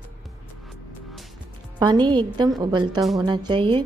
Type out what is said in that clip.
पानी एकदम उबलता होना चाहिए।